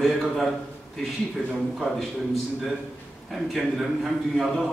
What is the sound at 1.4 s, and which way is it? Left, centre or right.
Speech, right.